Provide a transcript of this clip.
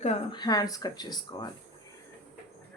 ఇంకా hands cut చేసుకోవాలి.